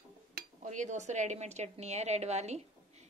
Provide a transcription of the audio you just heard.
और ये दोस्तों रेडीमेड चटनी है, रेड वाली।